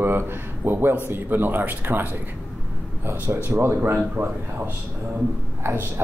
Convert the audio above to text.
Were wealthy but not aristocratic. So it's a rather grand private house, as